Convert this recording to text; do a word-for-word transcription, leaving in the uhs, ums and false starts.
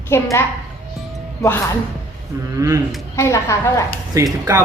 เค็มและหวาน อืม ให้ราคาเท่าไหร่ สี่สิบเก้า